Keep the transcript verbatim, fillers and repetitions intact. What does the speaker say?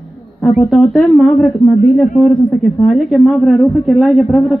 Από τότε μαύρα μαντίλια φόρεσαν στα κεφάλια και μαύρα ρούχα και λάγια πρόβατα.